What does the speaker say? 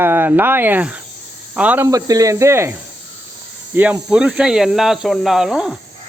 நான் ஆரம்பத்திலேருந்தே என் புருஷன் என்ன சொன்னாலும்.